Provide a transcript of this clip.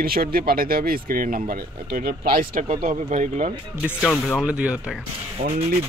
Screenshot দিয়ে পাঠাতে হবে স্ক্রিনের নাম্বারে। তো এটার প্রাইসটা কত হবে ভাই এগুলোর? ডিসকাউন্ট অনলি 2000 টাকা। অনলি।